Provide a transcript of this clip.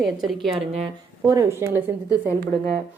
எச்சரிக்கையாக இருங்க. போகிற விஷயங்களை சிந்தித்து செயல்படுங்க.